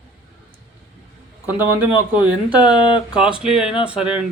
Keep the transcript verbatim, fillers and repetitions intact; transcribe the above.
కొంతమంది మాకు ఎంత కాస్ట్లీ అయినా సరే అండి.